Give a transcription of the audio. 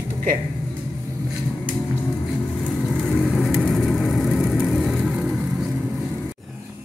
Tu quer?